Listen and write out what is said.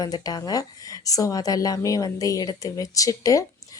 வந்துட்டாங்க. ஸோ அதெல்லாமே வந்து எடுத்து வச்சுட்டு.